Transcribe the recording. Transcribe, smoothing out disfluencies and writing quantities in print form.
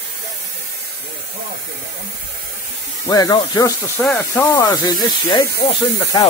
We've got just a set of tyres in this shed. What's in the